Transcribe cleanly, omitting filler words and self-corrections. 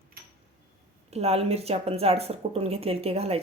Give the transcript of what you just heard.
लाल मिरची आपण जाडसर कुटून घेतलेली ते घालायची.